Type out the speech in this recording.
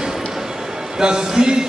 Dass die